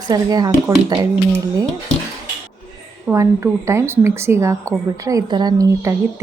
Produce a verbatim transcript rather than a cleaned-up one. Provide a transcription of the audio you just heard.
ಮಿಕ್ಸರ್ಗೆ ಹಾಕ್ಕೊಳ್ತಾ ಇದ್ದೀನಿ ಇಲ್ಲಿ. One two times ಮಿಕ್ಸಿಗೆ ಹಾಕ್ಕೊಬಿಟ್ರೆ ಈ ಥರ ನೀಟಾಗಿ.